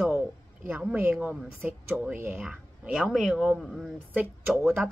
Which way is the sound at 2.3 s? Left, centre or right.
Centre.